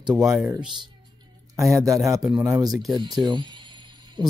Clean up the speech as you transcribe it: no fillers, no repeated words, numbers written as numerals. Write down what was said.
The wires. I had that happen when I was a kid too.